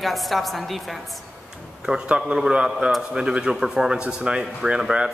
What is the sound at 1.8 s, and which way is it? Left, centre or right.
Speech, centre.